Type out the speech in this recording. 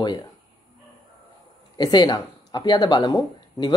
එසේනම් අපි අද බලමු.